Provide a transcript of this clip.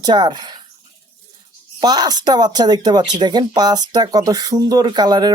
4, 5টা বাচ্চা দেখতে পাচ্ছি। দেখেন 5টা কত সুন্দর কালারের।